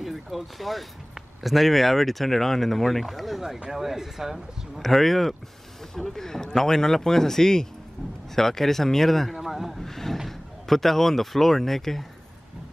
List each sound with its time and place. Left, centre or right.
0.0 s a sound: centre
0.4 s speech: centre
3.4 s speech: right
3.7 s speech: centre
4.7 s speech: centre
5.9 s speech: centre
9.4 s a sound: centre
9.8 s a sound: centre
10.1 s speech: centre